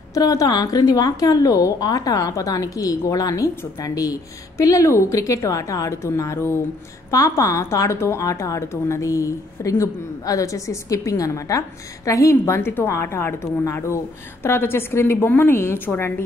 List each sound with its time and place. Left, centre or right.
0.1 s a woman's voice: left